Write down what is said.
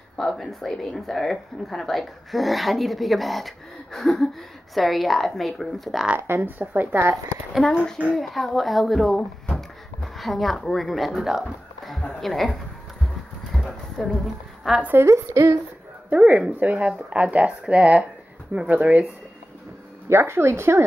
while I've been sleeping, so I'm kind of like, I need a bigger bed. So yeah, I've made room for that and stuff like that. And I will show you how our little hangout room ended up, you know. Stunning. So this is the room. So we have our desk there. My brother is, you're actually chilling.